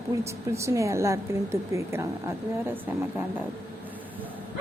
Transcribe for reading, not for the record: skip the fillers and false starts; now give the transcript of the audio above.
புளிச்சு புளிச்சுன்னு எல்லா இடத்துலையும் துப்பி வைக்கிறாங்க. அது வேறு செம காண்டாகுது.